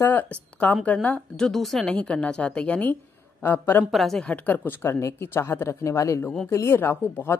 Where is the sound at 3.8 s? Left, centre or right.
Centre.